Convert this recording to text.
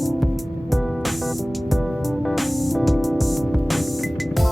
(no speech)